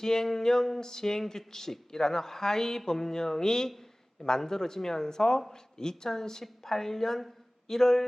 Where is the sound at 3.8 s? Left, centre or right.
Left.